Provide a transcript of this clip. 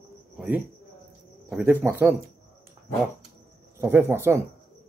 Aí. Tá vendo aí fumaçando? Ó. Tá vendo fumaçando?